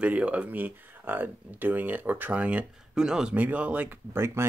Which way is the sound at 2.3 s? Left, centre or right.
Right.